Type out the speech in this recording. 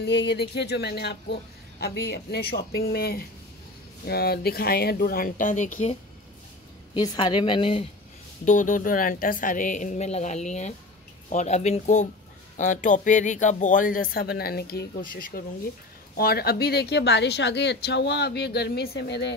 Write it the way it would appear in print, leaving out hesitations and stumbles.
लिए ये देखिए जो मैंने आपको अभी अपने शॉपिंग में दिखाए हैं डुरांटा, देखिए ये सारे मैंने दो दो डुरांटा सारे इनमें लगा लिए हैं। और अब इनको टॉपेरी का बॉल जैसा बनाने की कोशिश करूँगी। और अभी देखिए बारिश आ गई, अच्छा हुआ, अब ये गर्मी से मेरे।